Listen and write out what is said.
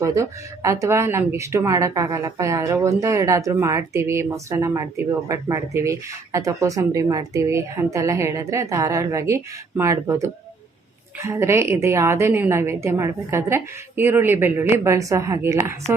ಅಥವಾ ನಮಗಿಷ್ಟು ಮಾಡೋಕ್ಕಾಗಲ್ಲಪ್ಪ, ಯಾರೋ ಒಂದೋ ಎರಡಾದರೂ ಮಾಡ್ತೀವಿ, ಮೊಸರನ್ನ ಮಾಡ್ತೀವಿ, ಒಬ್ಬಟ್ಟು ಮಾಡ್ತೀವಿ ಅಥವಾ ಕೋಸಂಬರಿ ಮಾಡ್ತೀವಿ ಅಂತೆಲ್ಲ ಹೇಳಿದ್ರೆ ಧಾರಾಳವಾಗಿ ಮಾಡ್ಬೋದು. ಆದರೆ ಇದು ಯಾವುದೇ ನೀವು ನೈವೇದ್ಯ ಮಾಡಬೇಕಾದ್ರೆ ಈರುಳ್ಳಿ ಬೆಳ್ಳುಳ್ಳಿ ಬಳಸೋ ಹಾಗಿಲ್ಲ. ಸೊ.